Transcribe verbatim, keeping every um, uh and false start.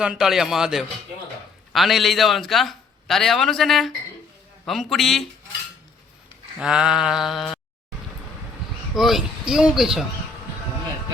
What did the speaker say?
અંટાળિયા મહાદેવ. આને લઈ જવાનું છે કા? તારે આવવાનું છે ને ભમકુડી? હા. ઓય, એ હું કહીશ?